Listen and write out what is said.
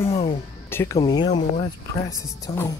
Elmo. Tickle me Elmo. Let's press his tummy.